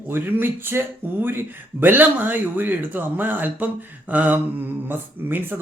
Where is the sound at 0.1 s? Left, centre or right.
Right.